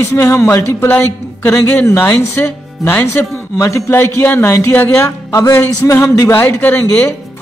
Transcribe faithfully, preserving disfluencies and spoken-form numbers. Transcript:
इसमें हम मल्टीप्लाई करेंगे नाइन से, नाइन से मल्टीप्लाई किया नाइन्टी आ गया। अब इसमें हम डिवाइड करेंगे।